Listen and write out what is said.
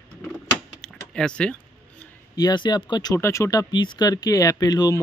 ऐसे। यहाँ से आपका छोटा छोटा पीस करके एप्पल हो,